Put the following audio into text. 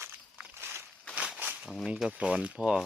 ฝั่งนี้ก็สวนพ่อ